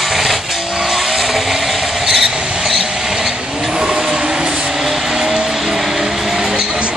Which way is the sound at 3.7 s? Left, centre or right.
Centre.